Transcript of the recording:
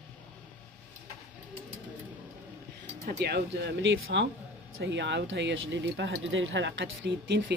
هادي عاود مليفه حتى هي، عاود هي جليليبه. هادو داير لها العقاد في اليدين.